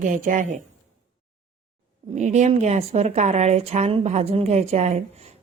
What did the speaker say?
घ्यायचे आहे. मीडियम गॅसवर कारळे छान भाजून घ्यायचे आहेत.